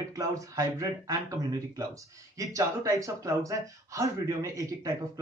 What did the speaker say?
Clouds, hybrid and community clouds. ये चारों types of clouds हैं। हर वीडियो में एक एक टाइप ऑफ।